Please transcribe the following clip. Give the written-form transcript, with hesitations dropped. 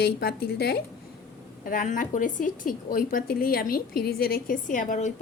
এই পাতিলটায় রান্না করেছি ঠিক ওই পাতিলেই আমি ফ্রিজে রেখেছি, আবার ওই।